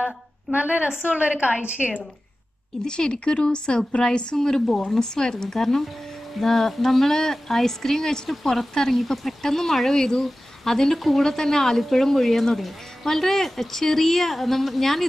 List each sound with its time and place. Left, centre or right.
0.0 s a woman's voice: right
2.8 s a woman's voice: left; by 15.0 s centre